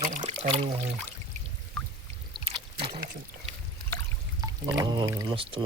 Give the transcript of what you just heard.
मस्त.